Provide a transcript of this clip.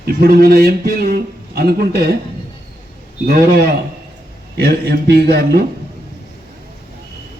ఇప్పుడు మన ఎంపీలు అనుకుంటే గౌరవ ఎంపీ గారు.